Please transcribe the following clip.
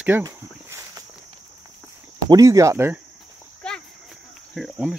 Go. What do you got there? Here, let me.